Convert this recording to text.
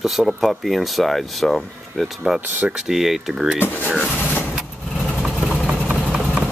This little puppy inside, so it's about 68 degrees in here.